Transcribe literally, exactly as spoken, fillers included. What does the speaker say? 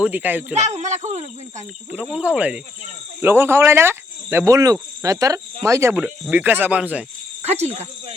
होती काय तुला? जा मला खवळू नको बिनकामी. तुला कोण खाऊ लागले? तुला कोण खाऊ लागले का? नाही बोल नको, नाहीतर माहिती आहे पुढं मी कसा माणूस आहे. खाशील का?